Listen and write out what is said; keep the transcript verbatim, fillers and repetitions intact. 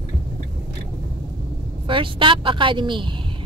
First stop, Academy.